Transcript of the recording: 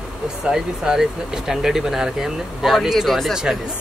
तो साइज भी सारे इसमें स्टैंडर्ड ही बना रखे हैं हमने, 42, 44, 46।